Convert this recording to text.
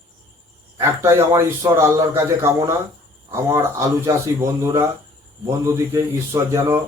একটাই আমার ঈশ্বর আল্লাহর কাছে কামনা, আমার আলু চাষি বন্ধুদিকে ঈশ্বর যেন।